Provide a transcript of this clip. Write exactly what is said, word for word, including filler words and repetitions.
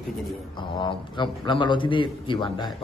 เพชรยินดี อ๋อก็แล้วมาลดที่นี่กี่วันได้